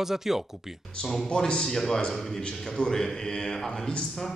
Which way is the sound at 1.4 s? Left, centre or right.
Centre.